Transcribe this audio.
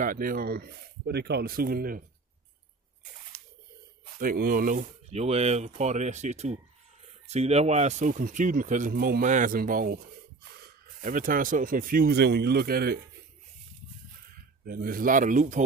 Goddamn, what they call it, souvenir. Think we don't know. Your ass was part of that shit too. See, that's why it's so confusing, because there's more minds involved. Every time something's confusing, when you look at it, then there's a lot of loopholes.